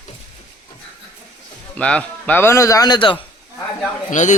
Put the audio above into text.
बाबानो जाऊन येतो नदी.